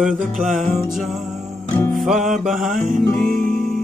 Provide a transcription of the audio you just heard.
The clouds are far behind me.